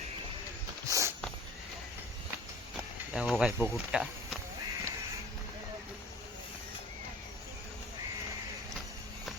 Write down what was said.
দেখো ভাই পুকুরটা।